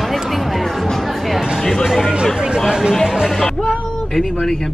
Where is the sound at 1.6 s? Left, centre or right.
Centre.